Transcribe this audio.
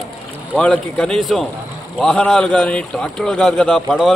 వాళ్ళకి కనీసం వాహనాలు కానీ ట్రాక్టర్లు కాదు కదా, పడవలు.